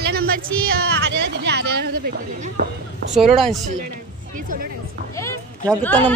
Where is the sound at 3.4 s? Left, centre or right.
Right.